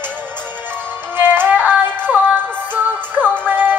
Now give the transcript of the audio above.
Nghe ai thoáng ru câu mê.